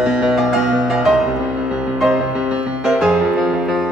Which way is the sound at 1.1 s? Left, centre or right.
Centre.